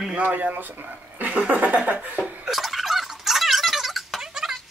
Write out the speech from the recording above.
No, ya no se mames.